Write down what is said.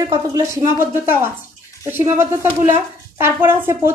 কতগুলো সীমাবদ্ধতাও আছে। তো সীমাবদ্ধতাগুলো তারপরে আছে।